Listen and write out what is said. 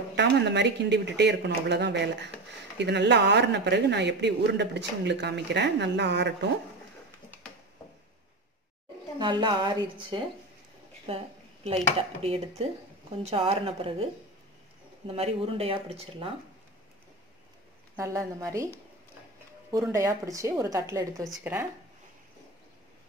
ஒட்டாமல் அந்த மாதிரி கிண்டி விட்டுட்டே இருக்கணும், அவ்வளோதான் வேலை. இது நல்லா ஆறுன பிறகு நான் எப்படி உருண்டை பிடிச்சி உங்களுக்கு காமிக்கிறேன். நல்லா ஆறட்டும். நல்லா ஆறிடுச்சு. இப்போ லைட்டாக இப்படி எடுத்து கொஞ்சம் ஆறுன பிறகு இந்த மாதிரி உருண்டையாக பிடிச்சிடலாம். நல்லா இந்த மாதிரி உருண்டையாக பிடிச்சி ஒரு தட்டில் எடுத்து வச்சுக்கிறேன்.